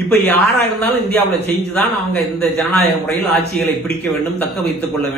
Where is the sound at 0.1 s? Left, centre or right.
Centre.